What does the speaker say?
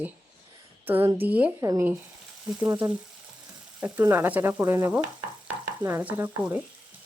তো দিয়ে আমি রীতিমতন একটু নাড়াচাড়া করে নেব। নাড়াচাড়া করে।